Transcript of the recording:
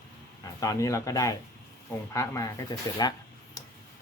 ตอนนี้เราก็ได้ องค์พระมาก็จะเสร็จละ